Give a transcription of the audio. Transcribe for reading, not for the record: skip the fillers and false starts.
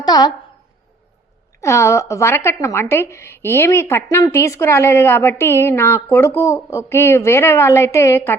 వరకట్నం అంటే ఏమీ కట్నం తీసుకురాలేదు కాబట్టి నా కొడుకుకి వేరే వాళ్ళైతే.